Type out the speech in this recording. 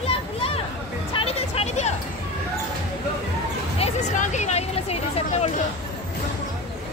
ଛାଡ଼ିଦିଅ, ଛାଡ଼ିଦିଅ। ଏ ସେ ଷ୍ଟ୍ରଙ୍ଗ ହେଇ ରହିଗଲା ସେଇଠି ସେତେବେଳଠୁ।